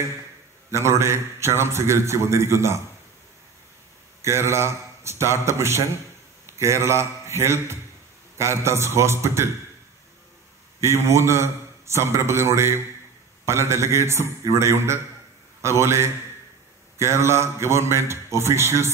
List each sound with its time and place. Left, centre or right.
0.7 s a man's voice: right
4.2 s a man's voice: right
10.8 s a man's voice: right